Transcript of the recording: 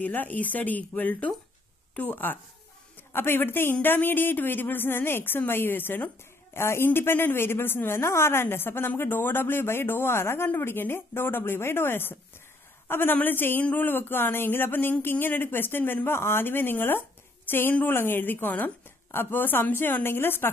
Z equal to 2R. അപ്പൊ ഇവിടുത്തെ intermediate variables നിന്ന് എക്സും വൈയും ഇസഡും, ഇൻഡിപെൻഡന്റ് വേരിയബിൾസ് എന്ന് പറയുന്ന R and S. അപ്പൊ നമുക്ക് dou W by dou R കണ്ടുപിടിക്കേണ്ടത്, dou W by dou S. അപ്പൊ നമ്മൾ ചെയിൻ റൂൾ വെക്കുകയാണെങ്കിൽ, അപ്പൊ നിങ്ങൾക്ക് ഇങ്ങനെ ഒരു ക്വസ്റ്റ്യൻ വരുമ്പോൾ ആദ്യമേ നിങ്ങൾ ചെയിൻ റൂൾ അങ്ങ് എഴുതിക്കോണം. അപ്പോൾ സംശയം ഉണ്ടെങ്കിൽ.